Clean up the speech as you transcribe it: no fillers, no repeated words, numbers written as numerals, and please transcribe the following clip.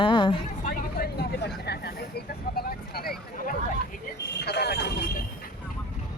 হ্যাঁ।